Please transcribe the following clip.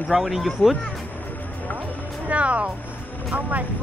Drawing in your foot? No, on my